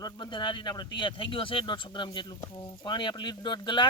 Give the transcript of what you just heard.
લોટ બંધારણ આ રીતે આપણે તૈયાર થઈ ગયો છે. 150 ગ્રામ જેટલું પાણી આપણે લીધું, 1.5 ગ્લાસ.